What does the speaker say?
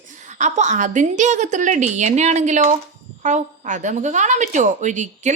അപ്പോൾ അതിന്റെ അകത്തുള്ള DNA ആണെങ്കിലോ, അത് നമുക്ക് കാണാൻ പറ്റുമോ? ഒരിക്കലും.